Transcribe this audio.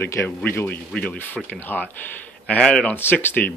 To get really, really freaking hot. I had it on 60.